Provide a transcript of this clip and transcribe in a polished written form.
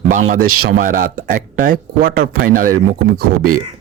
বাংলাদেশ সময় রাত 1টায় কোয়ার্টার ফাইনালের মুখোমুখি হবে।